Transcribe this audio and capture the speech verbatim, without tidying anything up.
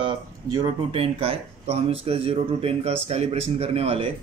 Zero to ten का है, तो हम इसका zero to ten का कैलिब्रेशन करने वाले हैं।